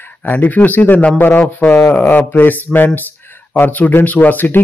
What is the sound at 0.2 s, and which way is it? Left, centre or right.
Speech, left.